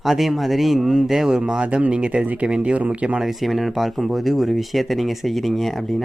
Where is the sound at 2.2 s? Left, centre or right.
Right.